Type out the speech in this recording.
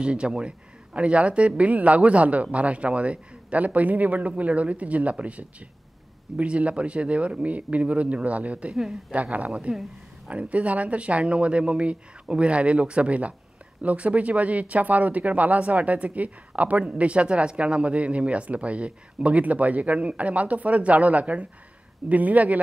नेहरूजींच्यामुळे. आणि ज्याला ते बिल लागू झालं महाराष्ट्रामध्ये, त्याला पहिली निवडणूक मी लढवली ती जिल्हा परिषदची. बीड जिल्हा परिषदेवर मी बिनविरोध निवडून आले होते त्या काळामध्ये. आणि ते झाल्यानंतर 96मध्ये मग मी उभी राहिले लोकसभेला. लोकसभेची माझी इच्छा फार होती, कारण मला असं वाटायचं की आपण देशाच्या राजकारणामध्ये नेहमी असलं पाहिजे, बघितलं पाहिजे. कारण आणि मला तो फरक जाणवला, कारण दिल्लीला गेल्या.